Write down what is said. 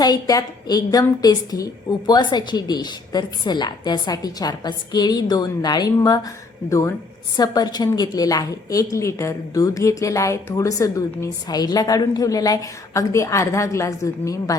साहित्यात एकदम tasty उपवासाची dish. तर चला, त्यासाठी 4-5 केळी, 2 डाळिंब, 2 सफरचंद घेतलेला आहे, 1 लिटर दूध घेतलेलं आहे. थोडंसं दूध मी साईडला काढून ठेवलेलं आहे. अगदी अर्धा ग्लास दूध मी.